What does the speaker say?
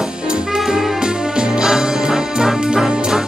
(no speech)